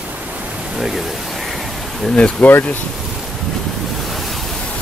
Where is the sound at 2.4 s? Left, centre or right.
Left.